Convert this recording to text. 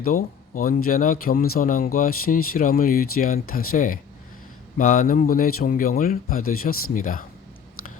언제나 겸손함과 신실함을 유지한 탓에 많은 분의 존경을 받으셨습니다.